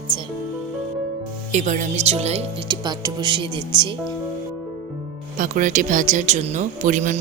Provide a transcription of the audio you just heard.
এবার আমি চুলায় একটি পাত্র বসিয়ে দিচ্ছি। পাকোড়াটি ভাজার জন্য পরিমাণ।